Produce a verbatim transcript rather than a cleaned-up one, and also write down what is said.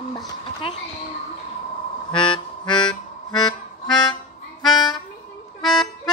Oke.